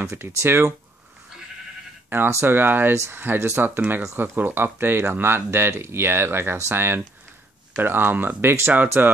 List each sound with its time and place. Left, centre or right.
0.0 s speech: right
2.0 s speech: right